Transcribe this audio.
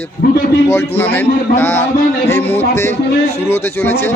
Football tournament তা এই মুহূর্তে শুরু হতে চলেছে।